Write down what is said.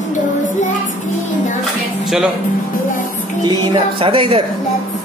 चलो clean up सादा इधर।